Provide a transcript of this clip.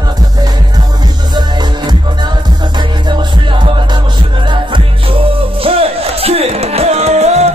Hey, két, három!